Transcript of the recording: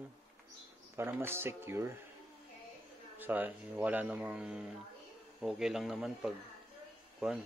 Para mas secure. Sa wala namang, okay lang naman pag kuan.